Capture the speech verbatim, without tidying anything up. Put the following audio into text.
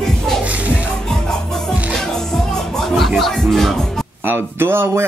Aa, dua.